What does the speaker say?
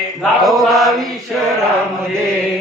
गावोगावी शहरामध्ये.